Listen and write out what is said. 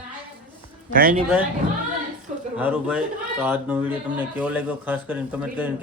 કાંઈ નહીં ભાઈ, સારું ભાઈ. તો આજનો વિડીયો તમને કેવો લાગ્યો ખાસ કરીને કમેન્ટ કરીને.